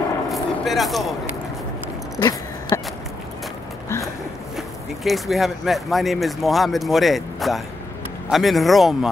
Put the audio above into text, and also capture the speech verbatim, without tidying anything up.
Imperatore. In case we haven't met, my name is Mohamed Moretta. I'm in Roma.